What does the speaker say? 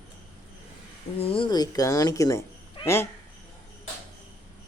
എന്ത് കാണിക്കുന്നേ? ഏ?